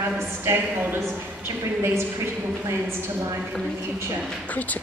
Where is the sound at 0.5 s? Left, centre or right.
Right.